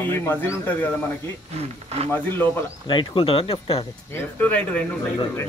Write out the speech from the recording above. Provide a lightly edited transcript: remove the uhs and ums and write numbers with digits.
ఈ మజిల్ ఉంటుంది కదా మనకి, ఈ మజిల్ లోపల రైట్ ఉంటుందా left? Left right రెండు ఉంటాయి.